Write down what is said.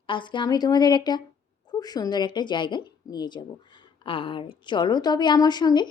আজকে আমি তোমাদের একটা খুব সুন্দর একটা জায়গায় নিয়ে যাব। আর চলো তবে আমার সঙ্গে।